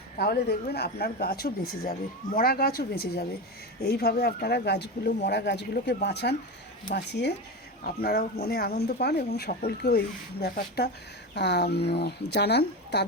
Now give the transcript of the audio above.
তাহলে দেখবেন আপনার গাছও বেঁচে যাবে, মরা গাছও বেঁচে যাবে। এইভাবে আপনারা গাছগুলো, মরা গাছগুলোকে বাঁচান, বাঁচিয়ে আপনারাও মনে আনন্দ পান এবং সকলকেও এই ব্যাপারটা জানান।